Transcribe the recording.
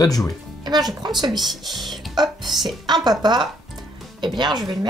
De jouer. Eh bien, je vais prendre celui-ci. Hop, c'est un papa. Eh bien, je vais le mettre.